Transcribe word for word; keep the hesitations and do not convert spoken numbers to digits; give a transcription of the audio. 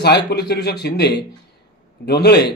सहाय्यक पोलीस निरीक्षक शिंदे, जोंधळे.